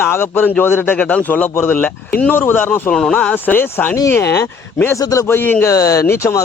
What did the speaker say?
ஆகப்பெரும் ஜோதிடத்தை கேட்டாலும் சொல்ல போறது இல்லை. இன்னொரு உதாரணம் சொல்லணும்னா, சனியை மேசத்துல போய் இங்க நீச்சமாக.